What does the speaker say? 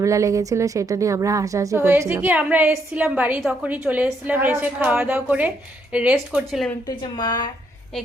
লেগেছিল, সেটা নিয়ে আমরা হাসাহাসি করছিলাম। হয়েছে কি, আমরা এসেছিলাম বাড়ি, তখনই চলে এসেছিলাম, এসে খাওয়া দাওয়া করে রেস্ট করছিলাম একটু। যে মা।